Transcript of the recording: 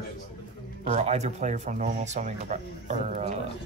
Or either player from normal summoning or.